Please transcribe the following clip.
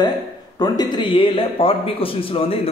23Aல part B கொஸ்டின்ஸில் வந்து இந்த